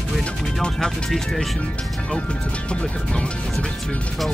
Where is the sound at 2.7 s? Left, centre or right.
Centre.